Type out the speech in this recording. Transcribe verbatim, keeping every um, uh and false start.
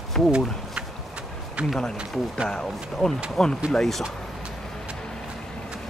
Puun. Minkälainen puu tää on, mutta on, on kyllä iso.